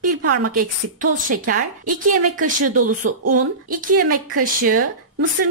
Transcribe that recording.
Bir parmak eksik toz şeker, 2 yemek kaşığı dolusu un, 2 yemek kaşığı mısır.